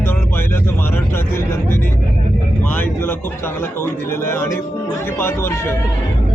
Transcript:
वातावरण पाहिलं तर महाराष्ट्रातील जनतेने महायुतीला खूप चांगला कौल दिलेला आहे आणि पुढची 5 वर्ष.